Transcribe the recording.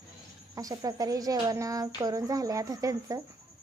अशा प्रकारे जेवण करून झालं आता त्यांचं.